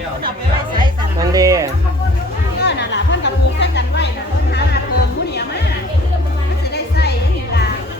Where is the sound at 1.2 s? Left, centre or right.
Centre.